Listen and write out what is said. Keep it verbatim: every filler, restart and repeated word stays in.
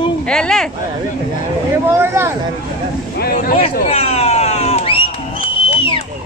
Él es.